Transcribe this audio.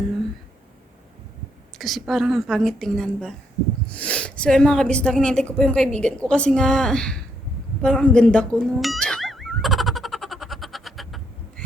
Kasi parang ang pangit tingnan ba. So, ayun mga kabisdak, hinihintay ko pa yung kaibigan ko kasi nga parang ang ganda ko, no?